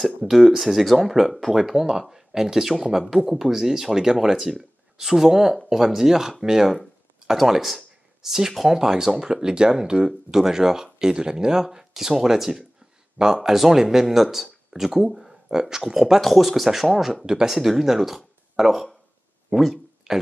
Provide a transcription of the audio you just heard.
De ces exemples pour répondre à une question qu'on m'a beaucoup posée sur les gammes relatives. Souvent, on va me dire, mais attends Alex, si je prends par exemple les gammes de Do majeur et de La mineur qui sont relatives, ben, elles ont les mêmes notes. Du coup, je comprends pas trop ce que ça change de passer de l'une à l'autre. Alors, oui, elles